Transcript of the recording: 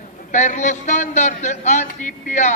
Per lo standard ADBA.